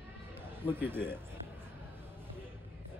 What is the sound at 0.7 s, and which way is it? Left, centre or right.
Speech, centre.